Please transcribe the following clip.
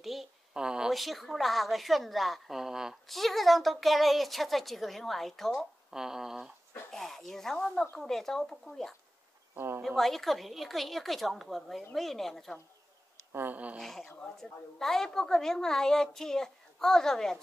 的，我媳妇了还个孙子，几个人都盖了70几个平方一套。哎，有时候我们过来，这我不过呀。你话一个平一个一个床铺，没有两个床。哎，我这那100个平方还要借20万。